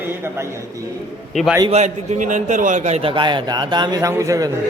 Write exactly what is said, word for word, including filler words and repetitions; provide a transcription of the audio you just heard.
ही बाई बाई ती तुम्ही नंतर ओळखायचा काय आता आता आम्ही सांगू शकत नाही.